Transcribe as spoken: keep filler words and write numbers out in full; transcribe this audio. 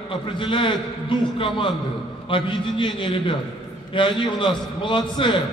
Определяет дух команды, объединение ребят. И они у нас молодцы.